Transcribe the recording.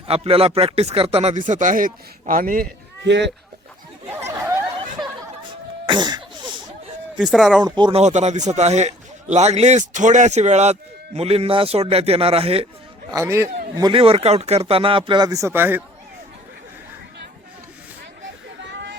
आपल्याला प्रॅक्टिस करताना दिसत आहेत आणि हे तिसरा राऊंड पूर्ण होताना दिसत आहे. लागलीच थोड्याच वेळात मुलींना सोडण्यात येणार आहे आणि मुली वर्कआउट करताना आपल्याला दिसत आहेत.